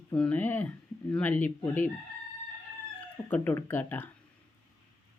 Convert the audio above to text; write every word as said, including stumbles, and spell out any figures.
Spoon മല്ലിപ്പൊടി ഒക്കെ ഇട്ട് കൊടുക്കുക കേട്ടോ.